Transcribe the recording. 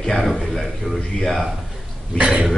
Chiaro che l'archeologia mi serve.